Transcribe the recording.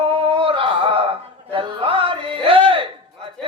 రా తెల్లారి. ఏయ్! మా.